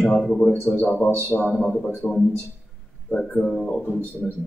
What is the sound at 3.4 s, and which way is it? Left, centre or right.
Speech, centre.